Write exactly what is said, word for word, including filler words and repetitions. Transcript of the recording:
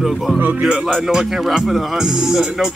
Okay. Yeah, like no, I can't rap for the hundred. No.